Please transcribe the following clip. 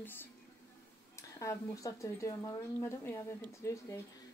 I have more stuff to do in my room. I don't really have anything to do today.